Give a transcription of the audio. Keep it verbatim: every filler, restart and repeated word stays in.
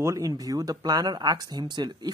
Goal in view, the planner asks himself if.